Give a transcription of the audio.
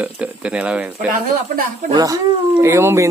Teu teu nela we. Pedar heula, pedar, pedar. Ulah. Ieu mah.